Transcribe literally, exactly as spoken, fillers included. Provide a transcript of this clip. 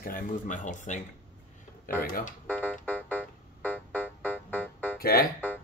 I moved my whole thing. There we go. Okay.